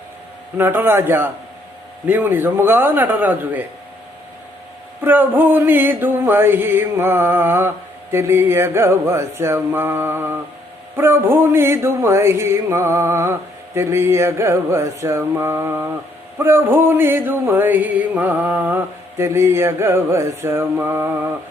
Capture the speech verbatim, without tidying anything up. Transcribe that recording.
నటరాజా, నీవు నిజముగా నటరాజువే. ప్రభు నీదు మహిమా తెలియగవశమా, ప్రభు నీదు మహిమా తెలియగవశమా, ప్రభు నీదు మహిమా తెలియగవశమా.